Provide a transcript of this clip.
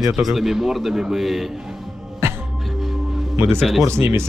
С кислыми мордами мы до сих пор с ними.